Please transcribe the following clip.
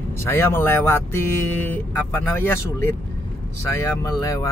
Saya melewati apa namanya sulit. Saya melewati.